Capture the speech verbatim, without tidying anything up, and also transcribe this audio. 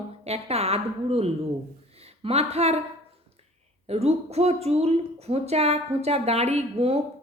একটা আধবুড়ো লোক, মাথার রুক্ষ চুল, খোঁচা খোঁচা দাড়ি, গোঁফ।